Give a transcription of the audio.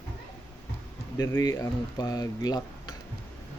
Diri ang pag-lock.